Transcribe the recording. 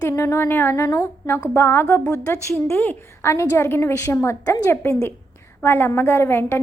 తినను అని అనను, నాకు బాగా బుద్ధొచ్చింది అని జరిగిన విషయం మొత్తం చెప్పింది. వాళ్ళ అమ్మగారు వెంటనే.